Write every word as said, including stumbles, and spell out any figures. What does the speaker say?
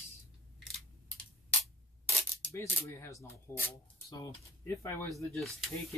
Basically, it has no hole. So if I was to just take